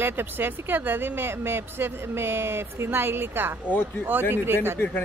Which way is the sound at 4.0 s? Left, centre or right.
Right.